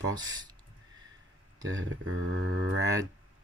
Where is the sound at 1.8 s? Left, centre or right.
Right.